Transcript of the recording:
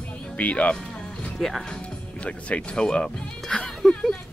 Beat up. Yeah. We like to say toe up.